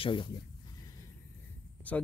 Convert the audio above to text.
Show you here. So.